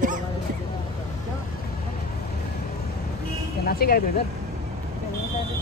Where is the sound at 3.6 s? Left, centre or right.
Left.